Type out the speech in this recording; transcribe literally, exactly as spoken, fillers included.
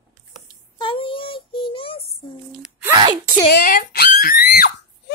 Hi, kid.